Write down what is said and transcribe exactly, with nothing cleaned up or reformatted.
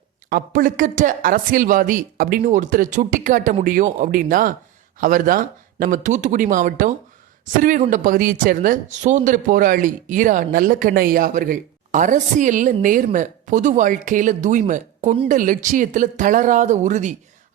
அப்பழுக்கற்ற அரசியல்வாதி அப்படின்னு ஒருத்தரை சுட்டி காட்ட முடியும் அப்படின்னா அவர்தான் நம்ம தூத்துக்குடி மாவட்டம் ஸ்ரீவைகுண்டம் பகுதியைச் சேர்ந்த சுதந்திர போராளி இரா நல்லக்கண்ணையா அவர்கள். அரசியல்ல நேர்மை, பொது வாழ்க்கையில தூய்மை, கொண்ட லட்சியத்துல தளராத உறுதி.